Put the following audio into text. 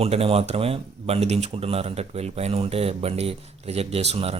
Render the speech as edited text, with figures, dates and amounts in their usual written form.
ఉంటేనే మాత్రమే బండి దించుకుంటున్నారంట. 12 పైన ఉంటే బండి రిజెక్ట్ చేస్తున్నారంట.